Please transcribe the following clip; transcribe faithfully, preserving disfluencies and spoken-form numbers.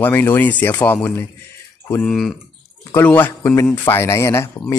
ว่าไม่รู้นี่เสียฟอร์มคุณเลย คุณ ก็รู้ว่าคุณเป็นฝ่ายไหนอะนะผมไม่